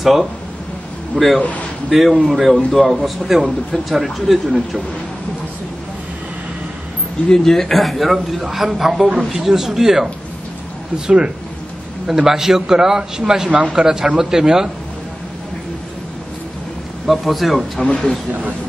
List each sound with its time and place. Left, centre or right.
0.0 s a man's voice: centre
7.2 s a man's voice: centre
11.1 s a man's voice: centre
17.0 s a man's voice: centre
17.8 s speech: left